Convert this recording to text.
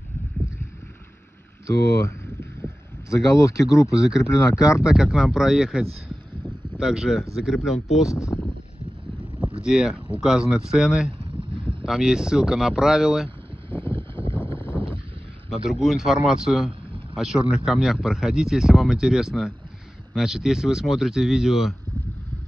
То в заголовке группы закреплена карта, как нам проехать. Также закреплен пост, где указаны цены. Там есть ссылка на правила, на другую информацию о черных камнях. Проходите, если вам интересно. Значит, если вы смотрите видео.